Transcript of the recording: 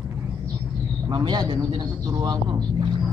Mamaya, ganun din ang tuturuan ko.